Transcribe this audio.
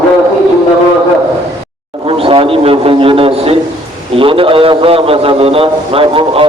Rızası için namaza. Merhum Salim Beyefendi cenazesi Yeni Ayazağa Mezarlığı'na merhum.